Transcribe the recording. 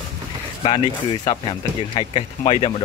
បាទនេះគឺសັບ5ទឹកយើងហែកកេះថ្មីតែម្ដង។